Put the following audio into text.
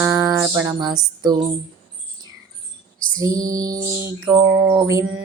અર્પણમસ્તુ. Shri Govind.